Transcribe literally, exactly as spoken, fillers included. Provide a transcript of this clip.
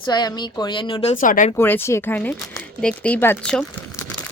আমি Korean noodles order করেছি এখানে, দেখতেই পাচ্ছ।